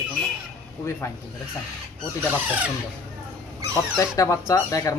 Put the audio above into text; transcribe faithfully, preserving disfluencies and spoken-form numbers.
জন্য খুবই ফাইন কিন্তু, দেখছেন প্রতিটা বাচ্চা সুন্দর, প্রত্যেকটা বাচ্চা দেখার।